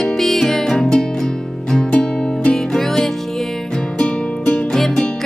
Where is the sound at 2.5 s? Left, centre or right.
Centre.